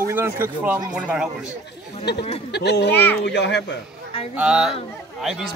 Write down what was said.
We learned cook from one of our helpers. Who your helper? Ivy's.